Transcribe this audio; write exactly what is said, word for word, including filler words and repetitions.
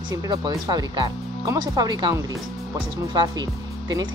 siempre lo podéis fabricar. ¿Cómo se fabrica un Grinch? Pues es muy fácil. Tenéis